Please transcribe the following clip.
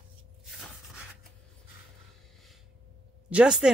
Just then,